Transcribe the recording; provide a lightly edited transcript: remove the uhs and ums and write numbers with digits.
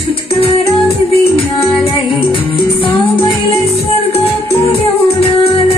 छुटकारा दिनलाई, सबैलाई स्वर्ग पुर्याउनलाई।